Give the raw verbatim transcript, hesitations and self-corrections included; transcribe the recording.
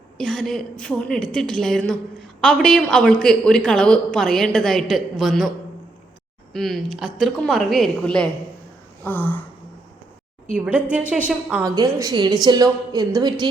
ഞാൻ ഫോൺ എടുത്തിട്ടില്ലായിരുന്നു. അവിടെയും അവൾക്ക് ഒരു കളവ് പറയേണ്ടതായിട്ട് വന്നു. അത്രക്കും മറവിയായിരിക്കും അല്ലേ? ആ, ഇവിടെ എത്തിയതിനു ശേഷം ആകെ അങ്ങ് ക്ഷീണിച്ചല്ലോ, എന്തു പറ്റി?